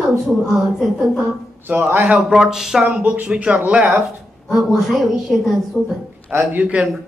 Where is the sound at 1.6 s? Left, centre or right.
Right.